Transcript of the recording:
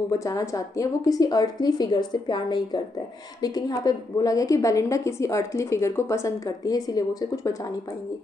वो बचाना चाहती है, वो किसी अर्थली फिगर से प्यार नहीं करता है। लेकिन यहाँ पे बोला गया कि बेलिंडा किसी अर्थली फिगर को पसंद करती है, इसीलिए वो उसे कुछ बचा नहीं पाएंगी।